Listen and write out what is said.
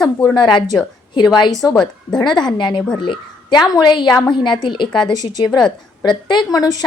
संपूर्ण राज्य हिरवाईसोबत धनधान्याने भरले. त्यामुळे या महिन्यातील एकादशीचे व्रत प्रत्येक मनुष्य.